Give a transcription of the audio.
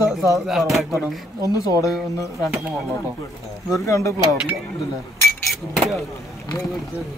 സർബത്താണ്. ഒന്ന് സോഡ, ഒന്ന് രണ്ടെണ്ണം വെള്ളം കേട്ടോ. ഇവർക്ക് രണ്ട് ഫ്ലേവർ ഇതില്ലേ.